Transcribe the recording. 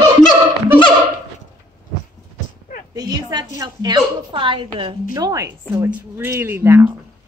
They use that to help amplify the noise, so it's really loud.